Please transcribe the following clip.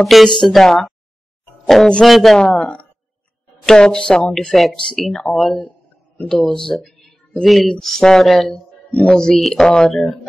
Notice the over the top sound effects in all those Will Ferrell movie or